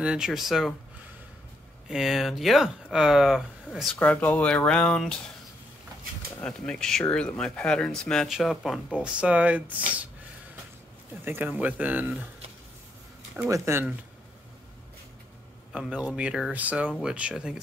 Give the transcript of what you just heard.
An inch or so. And yeah, I scribed all the way around to make sure that my patterns match up on both sides. I think I'm within a millimeter or so, which I think is